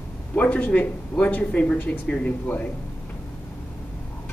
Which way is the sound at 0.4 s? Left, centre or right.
Centre.